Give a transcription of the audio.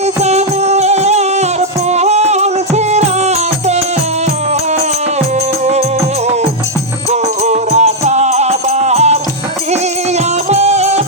জানে আর পুল সিরাতে গোরা কাবার কিয়ামত।